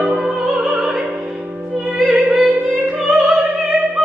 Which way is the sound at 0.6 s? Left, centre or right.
Right.